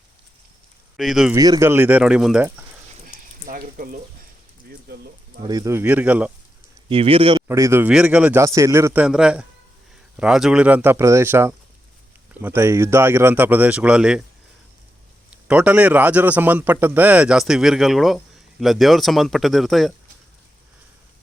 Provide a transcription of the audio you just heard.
ಇದು ವೀರ್ಗಲ್ ಇದೆ ನೋಡಿ ಮುಂದೆ. ನಾಗರಕಲ್ಲು, ವೀರ್ಗಲ್ಲು. ನೋಡಿ, ಇದು ವೀರ್ಗಲ್ಲು. ಈ ವೀರ್ಗಲ್ ನೋಡಿ, ಇದು ವೀರ್ಗಲ್ಲು ಜಾಸ್ತಿ ಎಲ್ಲಿರುತ್ತೆ ಅಂದರೆ ರಾಜುಗಳಿರೋಂಥ ಪ್ರದೇಶ ಮತ್ತು ಯುದ್ಧ ಆಗಿರೋಂಥ ಪ್ರದೇಶಗಳಲ್ಲಿ. ಟೋಟಲಿ ರಾಜರ ಸಂಬಂಧಪಟ್ಟದ್ದೇ ಜಾಸ್ತಿ ವೀರ್ಗಲ್ಗಳು, ಇಲ್ಲ ದೇವ್ರ ಸಂಬಂಧಪಟ್ಟದ್ದು ಇರುತ್ತೆ.